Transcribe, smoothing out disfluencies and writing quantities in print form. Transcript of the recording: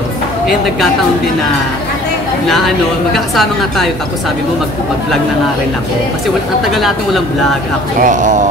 And nagkataon din na ano, magkakasama nga tayo, tapos sabi mo mag-vlog na nga rin ako. Kasi ang tagal natin walang vlog actually. Oo.